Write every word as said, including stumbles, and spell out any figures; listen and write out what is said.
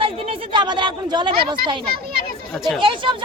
দিন হয়েছে যে আমাদের আর কোনো জলের ব্যবস্থাই নেই। আচ্ছা। এইসব।